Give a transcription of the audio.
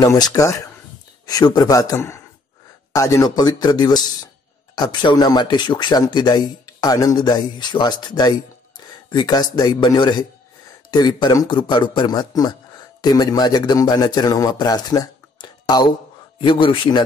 નમસ્કાર, સુપ્રભાતમ. આજનો પવિત્ર દિવસ આપ સૌના માટે સુખ શાંતિદાયી, આનંદદાયી, સ્વાસ્થ્યદાયી, વિકાસદાયી બન્યો રહે તેવી પરમ કૃપાળુ પરમાત્મા તેમજ મા જગદંબાના ચરણોમાં પ્રાર્થના. આવો યુગ ઋષિના.